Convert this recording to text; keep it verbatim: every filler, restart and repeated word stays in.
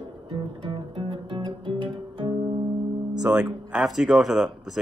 So like after you go to the, the